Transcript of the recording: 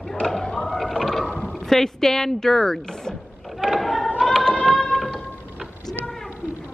Say standards.